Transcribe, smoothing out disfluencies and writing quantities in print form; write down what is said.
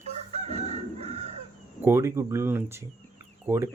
కోడి గుడ్ల నుంచి కోడి.